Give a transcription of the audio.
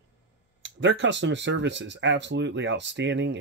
Their customer service is absolutely outstanding.